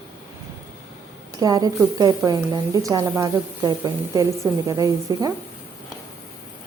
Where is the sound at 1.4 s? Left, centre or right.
Centre.